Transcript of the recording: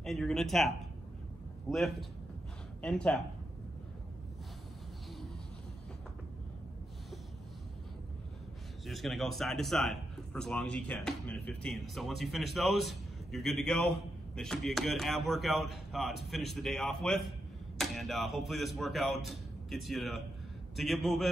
And you're gonna tap, lift and tap. So you're just gonna go side to side for as long as you can, minute 15. So once you finish those, you're good to go. This should be a good ab workout to finish the day off with. And hopefully this workout gets you to get moving.